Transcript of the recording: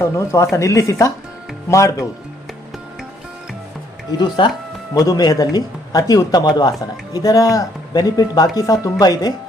ಶ್ವಾಸ ನಿಲ್ಲಿಸಿ ಸಹ ಮಾಡಬಹುದು. ಇದು ಸಹ ಮಧುಮೇಹದಲ್ಲಿ ಅತಿ ಉತ್ತಮವಾದ ಆಸನ. ಇದರ ಬೆನಿಫಿಟ್ ಬಾಕಿ ಸಹ ತುಂಬ ಇದೆ.